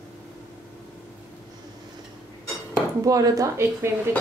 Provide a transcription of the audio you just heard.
Bu arada ekmeğimi de